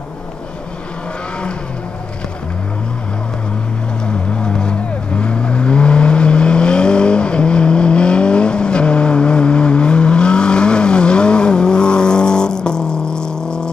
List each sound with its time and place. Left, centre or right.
4.0 s vehicle: centre